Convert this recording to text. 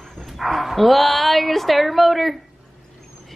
Wow, you're gonna start her motor.